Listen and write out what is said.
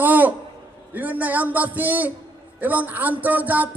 বিভিন্ন এম্বাসি এবং আন্তর্জাতিক।